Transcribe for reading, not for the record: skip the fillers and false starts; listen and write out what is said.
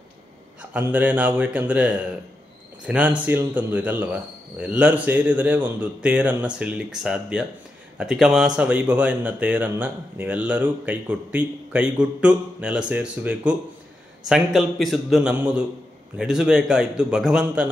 ಅಂದರೆ ನಾವು ಯಾಕಂದರೆ ಫಿನಾನ್ಸಿಯಲ್ ಅಂತಂದು ಇದಲ್ಲವ, ಎಲ್ಲರೂ ಸೇರಿದರೆ ಒಂದು ತೇರನ್ನು ಸೆಳಿಲಿಕ್ಕೆ ಸಾಧ್ಯ. ಅಧಿಕಮಾಸ ವೈಭವ ಎನ್ನ ತೇರನ್ನು ನೀವೆಲ್ಲರೂ ಕೈಗೊಟ್ಟು ನೆಲ ಸೇರಿಸಬೇಕು. ಸಂಕಲ್ಪಿಸಿದ್ದು ನಮ್ಮದು, ನಡೆಸಬೇಕಾಯಿದ್ದು ಭಗವಂತನ.